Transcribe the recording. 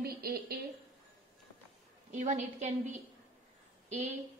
Be AA, even it can be A.